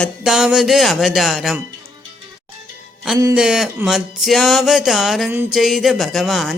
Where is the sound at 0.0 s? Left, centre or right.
Centre.